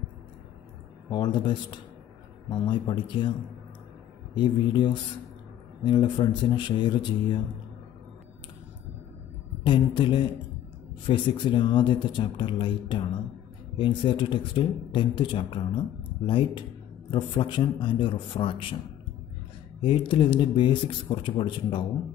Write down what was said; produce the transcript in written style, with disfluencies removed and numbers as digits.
All the best. നന്നായി പഠിക്കുക. ഈ വീഡിയോസ് നിങ്ങളുടെ ഫ്രണ്ട്സിനെ ഷെയർ ചെയ്യുക. ടെൻത്തിലെ ഫിസിക്സിലെ ആദ്യത്തെ ചാപ്റ്റർ ലൈറ്റാണ്. NCERT ടെക്സ്റ്റിൽ 10th ചാപ്റ്ററാണ് light, reflection and refraction. എയ്ത്തിൽ ഇതിന്റെ ബേസിക്സ് കുറച്ച് പഠിച്ചിട്ടുണ്ടാവും.